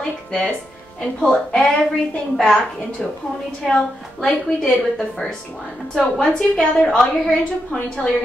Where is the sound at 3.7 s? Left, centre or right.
Centre.